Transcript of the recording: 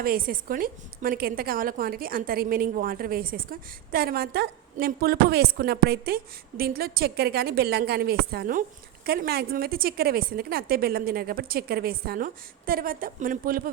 వేసేసుకొని మనకి ఎంత కావాలో క్వాంటిటీ అంత రిమైనింగ్ వాటర్ వేసేసుకొని తర్వాత నేను పులుపు వేసుకున్నప్పుడైతే దీంట్లో చక్కెర కానీ బెల్లం కానీ వేస్తాను. కానీ మ్యాక్సిమం అయితే చక్కెర వేస్తాను, ఎందుకంటే అత్తయ్య బెల్లం తినరు కాబట్టి చక్కెర వేస్తాను. తర్వాత మనం పులుపు.